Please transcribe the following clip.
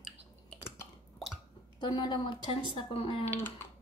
Ikaw na lang mag-chance kung ano.